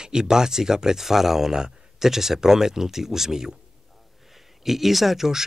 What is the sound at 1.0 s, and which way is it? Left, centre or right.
Speech, centre.